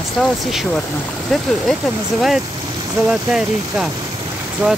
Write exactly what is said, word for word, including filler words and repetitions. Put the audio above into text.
Осталось еще одно. Вот это, это называют золотая река.